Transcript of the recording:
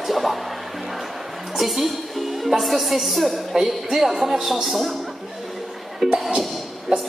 Ah bah. Si, si, parce que c'est ceux, vous voyez, dès la première chanson, tac, parce que